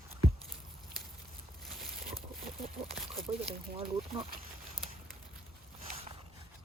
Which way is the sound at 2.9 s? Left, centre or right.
Centre.